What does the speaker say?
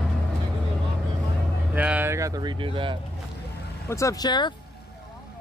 Yeah, I got to redo that. What's up, Sheriff?